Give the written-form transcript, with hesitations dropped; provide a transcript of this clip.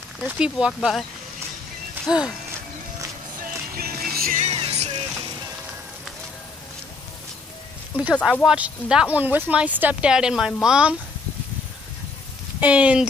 There's people walking by. Because I watched that one with my stepdad and my mom, and